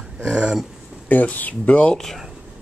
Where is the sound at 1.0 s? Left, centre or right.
Left.